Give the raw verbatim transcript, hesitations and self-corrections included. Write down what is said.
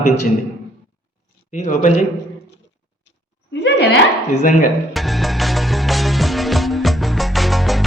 పంపించింది. తీ, ఓపెన్ చేయి. నిజంగానా? నిజంగా.